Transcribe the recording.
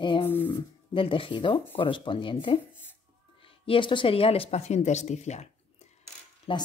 Del tejido correspondiente. Y esto sería el espacio intersticial.